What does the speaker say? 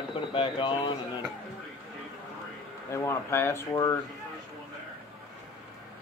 Put it back on, and then they want a password.